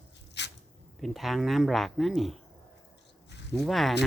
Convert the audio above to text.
เป็นทางน้ำหลากนะนี่ หนูว่านะ